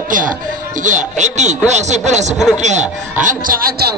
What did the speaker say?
Ya, Edi kuasai bola sepenuhnya. Ancang-ancang.